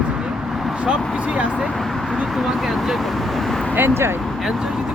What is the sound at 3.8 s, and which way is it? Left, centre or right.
Speech, right.